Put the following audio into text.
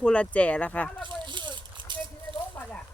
ผู้ละแจละค่ะ